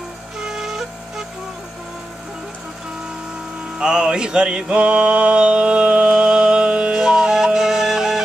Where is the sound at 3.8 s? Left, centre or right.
Centre.